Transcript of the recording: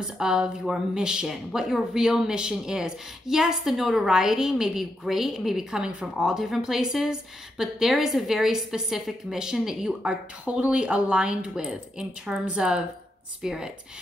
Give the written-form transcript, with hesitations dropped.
Of your mission, what your real mission is. Yes, the notoriety may be great, it may be coming from all different places, but there is a very specific mission that you are totally aligned with in terms of spirit.